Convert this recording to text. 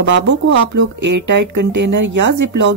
कबाबों को आप लोग air tight container या जिपलॉक।